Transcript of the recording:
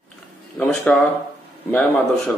नमस्कार, मैं माधव शर्मा।